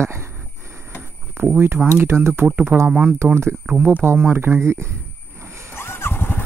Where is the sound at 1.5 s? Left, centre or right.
Right.